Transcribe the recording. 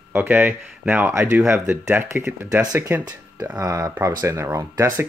Okay, now I do have the desiccant, probably saying that wrong,